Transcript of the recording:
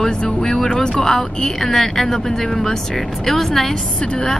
We would always go out, eat, and then end up in Dave & Buster's. It was nice to do that.